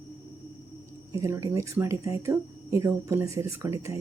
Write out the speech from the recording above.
ಈಗ ನೋಡಿ, ಮಿಕ್ಸ್ ಮಾಡಿದ್ದಾಯಿತು. ಈಗ ಉಪ್ಪನ್ನು ಸೇರಿಸ್ಕೊಂಡಿದ್ದಾಯಿತು.